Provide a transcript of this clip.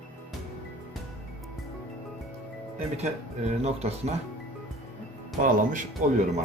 Emiter noktasına bağlamış oluyorum.